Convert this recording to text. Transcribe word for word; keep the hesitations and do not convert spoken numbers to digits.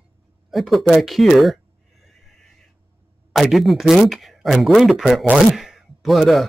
I put back here, I didn't think I'm going to print one, but uh,